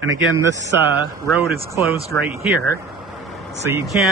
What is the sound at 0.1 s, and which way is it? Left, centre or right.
Speech, right.